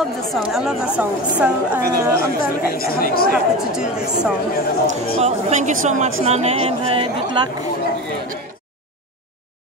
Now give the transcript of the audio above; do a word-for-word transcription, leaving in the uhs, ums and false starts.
Love the song. I love the song. So uh, I'm very happy to do this song. Well, thank you so much, Nanne, and uh, good luck.